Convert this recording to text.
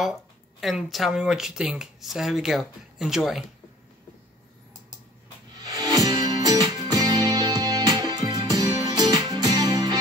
And tell me what you think. So here we go. Enjoy.